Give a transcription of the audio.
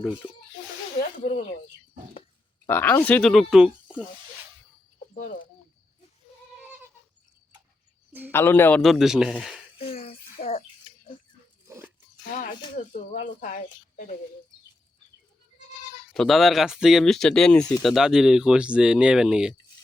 টুকটুক আনছি তো টুকটুক। আলু নিয়ে আবার দৌড় দিস না। তো দাদার কাছ থেকে 20টা টেনে নিছি, তো দাদির কোচ যে নিয়ে যাবেন নিয়ে।